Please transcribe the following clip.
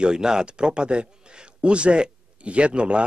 Joj nad propade, uze jedno mlado.